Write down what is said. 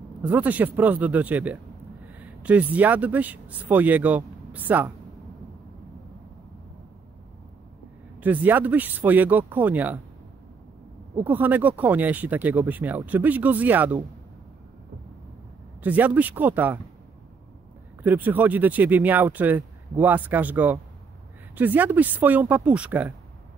Zwrócę się wprost do ciebie. Czy zjadłbyś swojego psa? Czy zjadłbyś swojego konia? Ukochanego konia, jeśli takiego byś miał. Czy byś go zjadł? Czy zjadłbyś kota, który przychodzi do ciebie, miauczy, głaskasz go? Czy zjadłbyś swoją papuszkę?